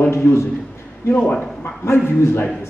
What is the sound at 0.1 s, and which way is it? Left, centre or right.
Speech, left.